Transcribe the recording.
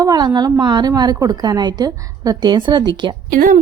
വളങ്ങളും മാറി മാറി കൊടുക്കാനായിട്ട് പ്രത്യേകം ശ്രദ്ധിക്കുക. ഇനി.